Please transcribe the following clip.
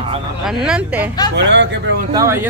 Andante. Por eso que preguntaba.